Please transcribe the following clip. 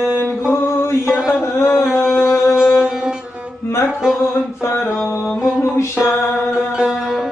گویم مکن فراموشم.